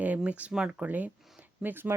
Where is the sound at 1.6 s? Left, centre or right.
Right.